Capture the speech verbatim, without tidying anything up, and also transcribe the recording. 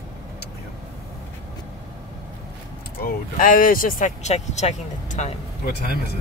Yeah. Oh, I was just check, check, checking the time. What time is it?